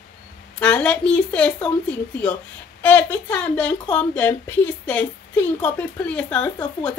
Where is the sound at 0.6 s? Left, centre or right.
Centre.